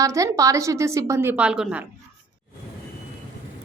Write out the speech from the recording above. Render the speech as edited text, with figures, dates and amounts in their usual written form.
పారిశుద్ధ్య సిబ్బంది పాల్గొన్నారు.